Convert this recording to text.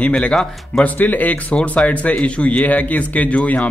मिलेगा। But still एक source side से इशू ये है कि इसके जो यहाँ